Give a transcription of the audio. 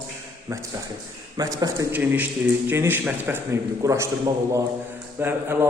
Mətbəxi. Mətbəx də genişdir. Geniş mətbəx mebeli quraşdırmaq olar və əlavə.